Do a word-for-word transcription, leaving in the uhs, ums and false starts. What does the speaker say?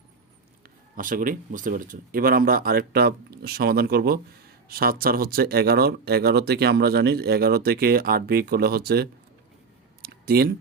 আশা করি বুঝতে পেরেছ। এবার আমরা আরেকটা সমাধান করব। সাত চার হচ্ছে এগারো, এগারো থেকে আমরা জানি এগারো থেকে আট বিয়োগ করলে হচ্ছে তিন।